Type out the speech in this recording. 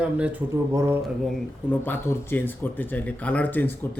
আপনি ছোট বড় এবং কোনো পাথর চেঞ্জ করতে চাইলে, কালার চেঞ্জ করতে।